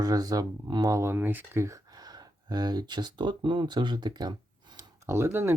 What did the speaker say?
Замало низьких частот, ну це вже таке. Але даний